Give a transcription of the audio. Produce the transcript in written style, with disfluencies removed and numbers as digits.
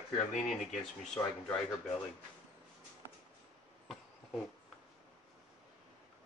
Here leaning against me so I can dry her belly.